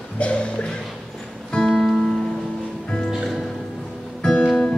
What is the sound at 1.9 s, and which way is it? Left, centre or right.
Music, centre.